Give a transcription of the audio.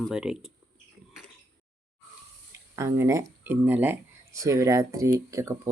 50 രൂപയ്ക്ക്. അങ്ങനെ ഇന്നലെ ശിവരാത്രിക്കൊക്കെ.